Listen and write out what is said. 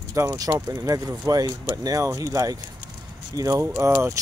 Donald Trump in a negative way, but now he like, you know,